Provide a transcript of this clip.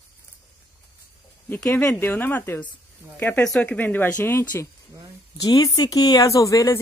De quem vendeu, né, Matheus? Porque a pessoa que vendeu a gente disse que as ovelhas